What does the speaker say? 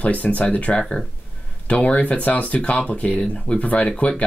Placed inside the tracker. Don't worry if it sounds too complicated. We provide a quick guide.